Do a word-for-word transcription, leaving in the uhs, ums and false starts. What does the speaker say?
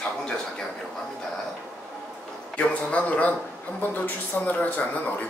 다군자 자기암이라고 합니다. 경산 한우란 한 번도 출산을 하지 않은 어린